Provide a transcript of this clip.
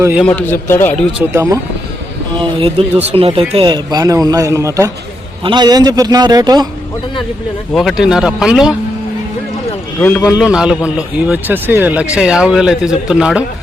ఏమటుకు చెప్తాడో అడిగి చూద్దాము. ఎద్దులు చూసుకున్నట్టయితే బాగానే ఉన్నాయన్నమాట. అన్నా ఏం చెప్పారు రేటు? 1.5. పండ్లు 2 పండ్లు 4 పండ్లు. ఇవి వచ్చేసి 1,50,000 అయితే చెప్తున్నాడు.